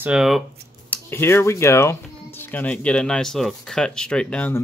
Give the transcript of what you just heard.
So here we go. Just gonna get a nice little cut straight down the